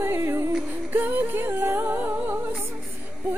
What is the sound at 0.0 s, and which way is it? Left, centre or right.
Music, right.